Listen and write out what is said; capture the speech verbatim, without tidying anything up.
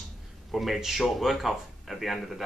were made short work of at the end of the day.